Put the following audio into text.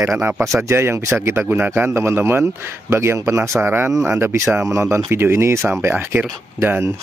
Cairan apa saja yang bisa kita gunakan teman-teman? Bagi yang penasaran, Anda bisa menonton video ini sampai akhir dan